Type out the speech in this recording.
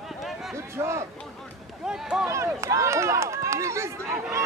Good job. Good Carter. Oh, release the.